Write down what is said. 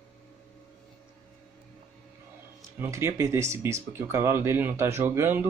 Não queria perder esse bispo aqui, o cavalo dele não tá jogando.